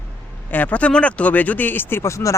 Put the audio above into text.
প্রথমে মনে রাখতে হবে, যদি স্ত্রী পছন্দ না